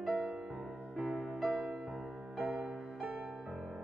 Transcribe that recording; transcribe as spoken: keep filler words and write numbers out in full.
(no speech)